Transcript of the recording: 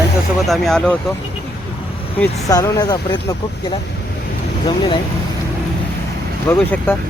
त्यांच्यासोबत आम्ही आलो होतो. मी चालवण्याचा प्रयत्न खूप केला, जमले नाही. बघू शकता.